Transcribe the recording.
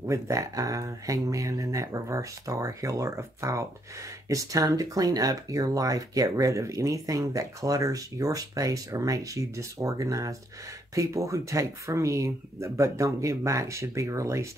With that hangman and that reverse star, healer of thought. It's time to clean up your life. Get rid of anything that clutters your space or makes you disorganized. People who take from you but don't give back should be released.